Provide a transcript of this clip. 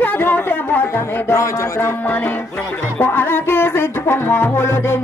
Juru tɛ mɔgɔ danbe dɔn Dramani. Ko Ala k'i si jugu ma woloden.